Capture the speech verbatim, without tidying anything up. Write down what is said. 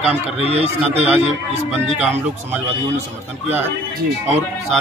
काम कर रही है। इस नाते आज इस बंदी का हम लोग समाजवादियों ने समर्थन किया है जी। और।